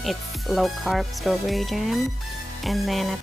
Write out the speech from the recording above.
It's low carb strawberry jam. And then at